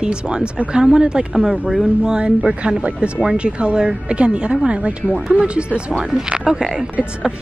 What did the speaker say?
These ones. I kind of wanted like a maroon one or kind of like this orangey color. Again, the other one I liked more. How much is this one? Okay, it's a